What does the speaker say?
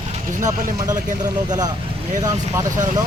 బిజినాపల్లి మండల కేంద్రంలో గల మేధాన్స్ పాఠశాలలో.